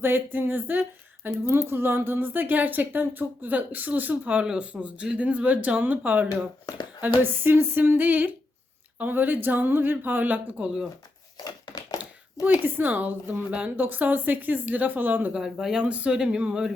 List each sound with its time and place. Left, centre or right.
0.0 s speech: right
1.3 s a woman's voice: right
7.0 s speech: right
11.4 s a sound: left
12.6 s a woman's voice: right
15.3 s speech: centre
15.8 s speech: right